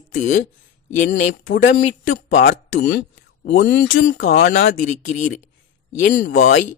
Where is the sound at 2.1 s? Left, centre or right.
Left.